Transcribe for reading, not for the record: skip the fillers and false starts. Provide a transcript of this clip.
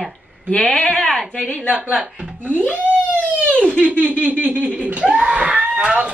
Yeah, JD, look, look.